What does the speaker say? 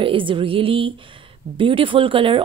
Is really beautiful color.